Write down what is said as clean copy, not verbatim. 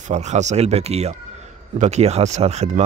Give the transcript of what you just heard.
خاص غير الباكيه، الباكيه خاصها الخدمة.